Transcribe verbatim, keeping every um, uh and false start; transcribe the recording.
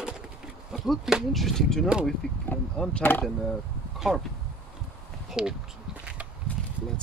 It would be interesting to know if we can untighten a carb bolt. Let's